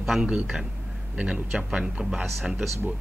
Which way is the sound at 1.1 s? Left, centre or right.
Centre.